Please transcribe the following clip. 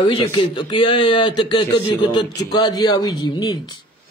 Vidím, keď ja, ja vidím, nič.